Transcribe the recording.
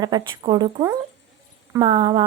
ఆడపడుచు కొడుకు, మా.